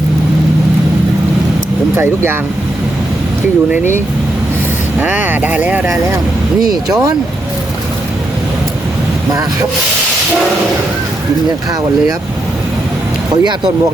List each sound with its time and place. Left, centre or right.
4.9 s speech: right
6.8 s speech: right
13.3 s speech: right